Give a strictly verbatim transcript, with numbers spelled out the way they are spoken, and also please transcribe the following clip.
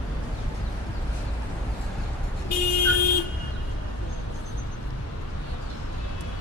(no speech)